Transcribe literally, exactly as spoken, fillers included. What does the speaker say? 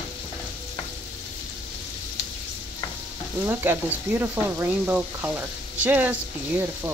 Look at this beautiful rainbow color. Just beautiful.